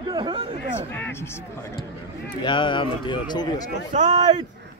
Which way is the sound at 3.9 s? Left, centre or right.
Right.